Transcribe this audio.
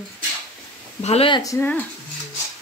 ভালোই আছে না?